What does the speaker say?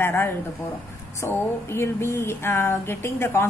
எழுத போகிறோம். So you'll be getting the.